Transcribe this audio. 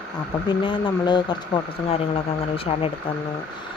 അപ്പം പിന്നെ നമ്മൾ കുറച്ച് ഫോട്ടോസും കാര്യങ്ങളൊക്കെ അങ്ങനെ വിശാലിന് എടുത്തു തന്നു.